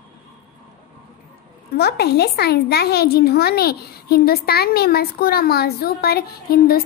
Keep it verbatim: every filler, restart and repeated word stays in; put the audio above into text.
वो पहले साइंसदान हैं जिन्होंने हिंदुस्तान में मज़कूरा मौज़ू पर हिंदुस्तान।